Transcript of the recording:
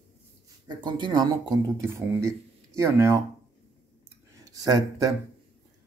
E continuiamo con tutti i funghi. Io ne ho 7.